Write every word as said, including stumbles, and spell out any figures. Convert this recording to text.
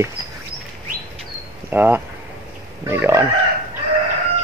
Đó, này rõ nè.